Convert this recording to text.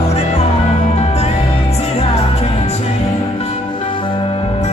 On things that I can't change.